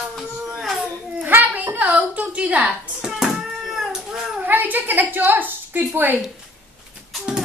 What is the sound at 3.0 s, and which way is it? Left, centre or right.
Cat, centre.